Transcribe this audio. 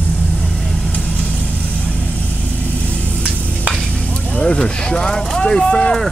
There's a shot. Stay fair.